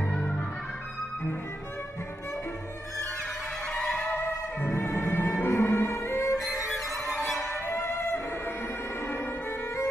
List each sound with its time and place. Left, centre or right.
0.1 s organ: centre
3.8 s music: centre
4.2 s music: left
6.4 s music: centre
7.3 s music: left